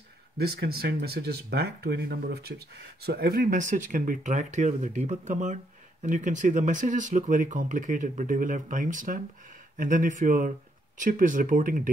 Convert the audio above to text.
This can send messages back to any number of chips. So every message can be tracked here with the debug command. And you can see the messages look very complicated, but they will have timestamp. And then if your chip is reporting